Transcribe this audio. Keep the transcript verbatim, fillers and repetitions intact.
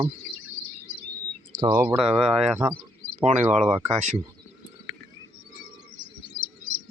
તો આપણે હવે આવ્યા હતા પાણી વાળવા ઘાસમાં.